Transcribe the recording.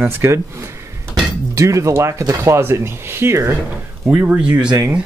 That's good. Due to the lack of the closet in here, we were using